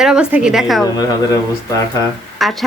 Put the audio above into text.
এর অবস্থা কি দেখাও। আমার হাতের অবস্থা আঠা। আঠা।